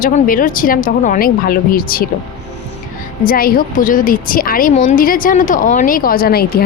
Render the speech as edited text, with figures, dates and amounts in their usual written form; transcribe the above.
যখন বেরোচ্ছিলাম তখন অনেক ভালো ভিড় ছিল। যাই হোক, পুজো তো দিচ্ছি। আর এই মন্দিরের জানো তো অনেক অজানা ইতিহাস।